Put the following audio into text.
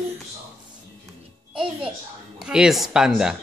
Is it? Is panda.